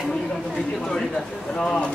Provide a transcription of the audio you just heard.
र।